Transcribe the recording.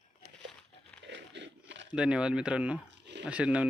धन्यवाद मित्रांनो, असे नवीन.